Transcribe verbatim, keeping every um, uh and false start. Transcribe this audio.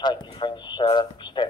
Take different uh, steps.